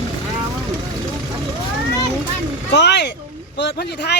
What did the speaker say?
ก้อย เปิดเพิ่นสิถ่าย